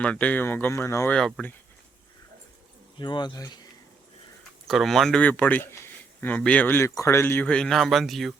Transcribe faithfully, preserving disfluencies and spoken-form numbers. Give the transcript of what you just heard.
ટીવીમાં ગમે ના હોય આપણી જોવા થાય કરો. માંડવી પડી, એમાં બે ઓલી ખડેલી હોય ના બાંધ્યું.